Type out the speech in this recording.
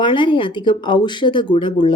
വളരെയധികം ഔഷധ ഗുണമുള്ള.